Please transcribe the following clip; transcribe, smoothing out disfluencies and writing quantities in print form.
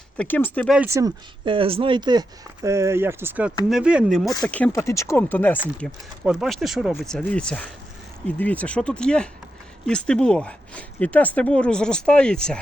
Таким стебельцем, знаєте, як то сказати, невинним, от таким патичком тонесеньким. От бачите, що робиться? Дивіться. І дивіться, що тут є? І стебло. І те стебло розростається.